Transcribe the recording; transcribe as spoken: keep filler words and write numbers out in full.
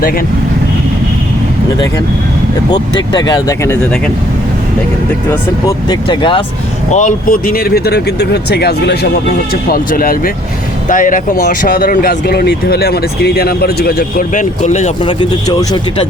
দেখেন, এই দেখেন, এ প্রত্যেকটা গাছ দেখেন, এই যে দেখেন, দেখেন, দেখতে পাচ্ছেন প্রত্যেকটা গাছ অল্প দিনের ভেতরে কিন্তু হচ্ছে গাছগুলো সব আপনার হচ্ছে ফল চলে আসবে। তাই এরকম অসাধারণ গাছগুলো নিতে হলে আমার স্ক্রিনে দেওয়া নাম্বারে যোগাযোগ করবেন, করলে আপনারা কিন্তু চৌষট্টিটা।